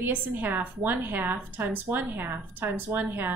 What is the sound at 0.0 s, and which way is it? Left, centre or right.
A woman's voice, right.